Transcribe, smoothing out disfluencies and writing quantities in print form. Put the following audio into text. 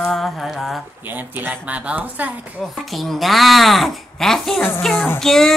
You empty like my ball sack. Fucking God, that feels so good.